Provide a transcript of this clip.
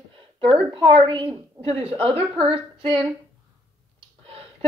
third party to this other person.